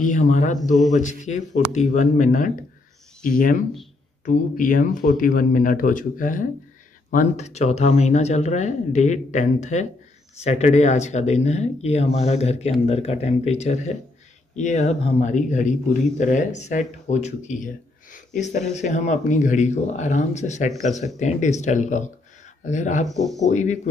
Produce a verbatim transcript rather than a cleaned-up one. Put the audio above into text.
ये हमारा दो बज के forty one minute P M two P M forty one minute हो चुका है। मंथ चौथा महीना चल रहा है, डेट टेंथ है, सैटरडे आज का दिन है। ये हमारा घर के अंदर का टेम्परेचर है। ये अब हमारी घड़ी पूरी तरह सेट हो चुकी है। इस तरह से हम अपनी घड़ी को आराम से सेट कर सकते हैं, डिजिटल क्लॉक। अगर आपको कोई भी।